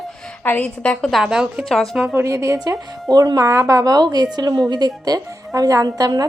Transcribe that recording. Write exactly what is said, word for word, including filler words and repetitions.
আর এই যে দেখো, দাদা ওকে চশমা পরিয়ে দিয়েছে। ওর মা বাবাও গেছিলো মুভি দেখতে, আমি জানতাম না।